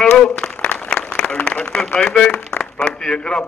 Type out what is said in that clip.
అవి సక్సెస్ అయితే ప్రతి ఎకరా.